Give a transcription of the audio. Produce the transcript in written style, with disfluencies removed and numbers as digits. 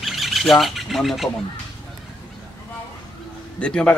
Sia, mwen menm kòman m ye. Depi yon bagay.